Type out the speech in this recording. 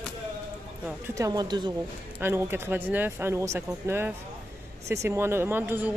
Voilà, tout est à moins de 2 euros. 1,99 €, 1,59 €. C'est moins de 2 euros.